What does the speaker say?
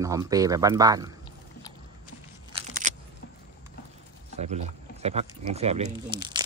หอมเปรย์แบบบ้านๆ ใส่ไปเลย ใส่ผักยังแซ่บเลย